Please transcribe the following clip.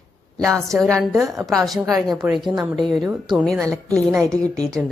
Last 2 പ്രാവശ്യം കഴിഞ്ഞപ്പോഴേക്കും നമ്മുടെ ഈ ഒരു തുണി നല്ല ക്ലീൻ ആയിട്ട് കിട്ടിയിട്ടുണ്ട്.